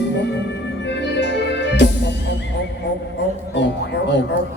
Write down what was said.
อกอก